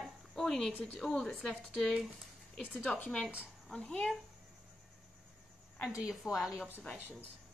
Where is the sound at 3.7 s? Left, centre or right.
Centre.